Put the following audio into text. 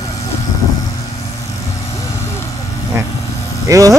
예. 이거.